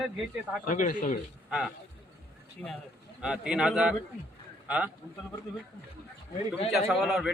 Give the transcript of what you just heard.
सगळे सगळे. हा हा, 3000. हा, तुमच्या सवालावर.